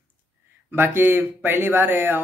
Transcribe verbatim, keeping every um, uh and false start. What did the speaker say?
बाकी पहली बार।